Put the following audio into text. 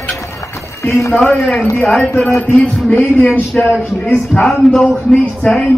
Die neuen, die alternativen Medien stärken. Es kann doch nicht sein,